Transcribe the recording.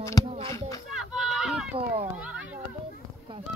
Ipo.